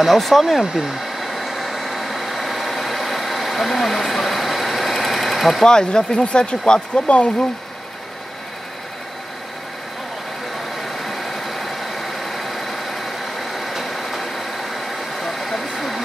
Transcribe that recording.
Anel só mesmo, Pino. Tá bom, anel só. Rapaz, eu já fiz um 7.4, ficou bom, viu? Só tá absurdo.